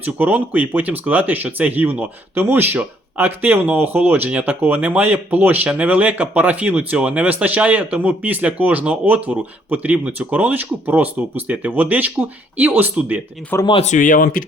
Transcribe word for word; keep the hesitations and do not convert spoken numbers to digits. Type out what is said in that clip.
Цю коронку і потім сказати, що це гівно. Тому що активного охолодження такого немає, площа невелика, парафіну цього не вистачає, тому після кожного отвору потрібно цю короночку просто опустити в водичку і остудити. Інформацію я вам під.